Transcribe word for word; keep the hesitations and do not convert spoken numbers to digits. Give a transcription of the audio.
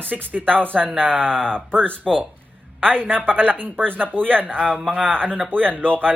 sixty thousand na purse po ay napakalaking purse na po yan. Ah, mga ano na po yan, local.